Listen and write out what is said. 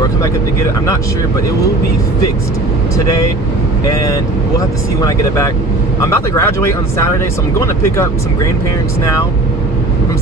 Or come back up to get it. I'm not sure, but it will be fixed today, and we'll have to see when I get it back. I'm about to graduate on Saturday, so I'm going to pick up some grandparents now from